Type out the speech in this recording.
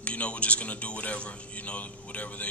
We're just going to do whatever they.